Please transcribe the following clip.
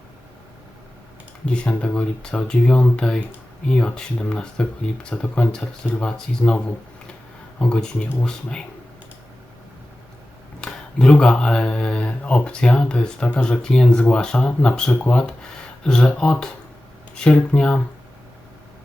10 lipca o 9 i od 17 lipca do końca rezerwacji znowu o godzinie 8. Druga opcja to jest taka, że klient zgłasza na przykład, że od sierpnia.